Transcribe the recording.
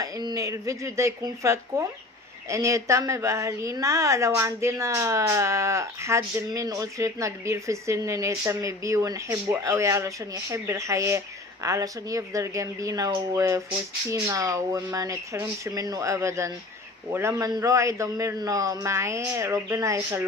ان الفيديو ده يكون فاتكم. نهتم بأهالينا، لو عندنا حد من أسرتنا كبير في السن نهتم بيه ونحبه قوي علشان يحب الحياة، علشان يفضل جنبينا وفي وسطينا وما نتحرمش منه أبدا. ولما نراعي ضميرنا معاه ربنا هيخليه.